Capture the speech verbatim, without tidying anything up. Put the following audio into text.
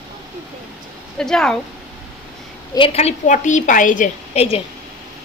তো যাও। এর খালি পটি পায়, এই যে এই যে।